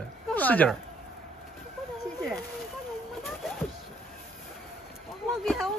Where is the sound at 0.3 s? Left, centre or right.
Centre.